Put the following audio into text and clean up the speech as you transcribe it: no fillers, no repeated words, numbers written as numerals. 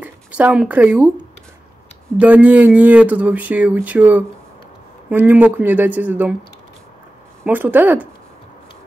В самом краю? Да не, не этот вообще, вы чё? Он не мог мне дать этот дом. Может, вот этот?